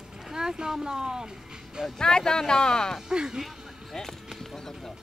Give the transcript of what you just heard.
ナイスノームノーム。ナイスノームノー。